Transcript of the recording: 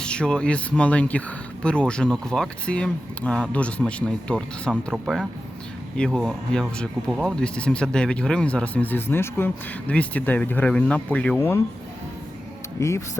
Що із маленьких пироженок в акції, дуже смачний торт Сан-Тропе. Його я вже купував, 279 гривень, зараз він зі знижкою. 209 гривень Наполеон. І все.